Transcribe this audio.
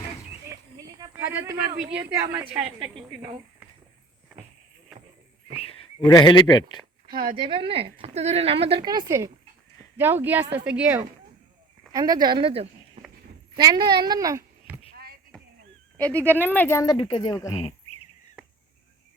আচ্ছা, তোমার ভিডিওতে আমার ছায়াটাকে একটু নাও। ওটা হেলিপ্যাড। হ্যাঁ, যাবেন না? এত দূরে নামার দরকার আছে? যাও গিয়ে আস্তে আস্তে গিয়েও। আন্দা যাও, আন্দা যাও, না আন্দা আন্দা না, এদিক দিয়ে নেমে যে আন্দা ঢুকে যাও। হুম।